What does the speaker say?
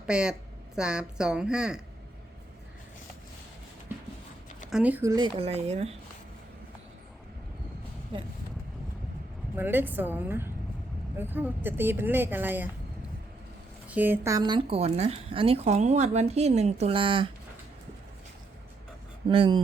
8325 อันนี้คือเลขอะไรนะ เนี่ย เหมือนเลข2นะ หรือเขาจะตีเป็นเลขอะไรอ่ะ โอเค ตามนั้นก่อนนะ อันนี้ของงวดวันที่1 ตุลา 1